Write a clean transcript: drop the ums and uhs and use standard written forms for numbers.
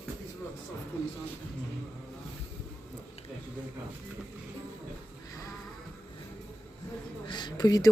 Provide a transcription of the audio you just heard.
По відео.